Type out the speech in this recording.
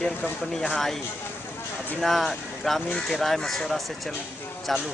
Company यहाँ आई, बिना ग्रामीण के राय मशवरा से चालू।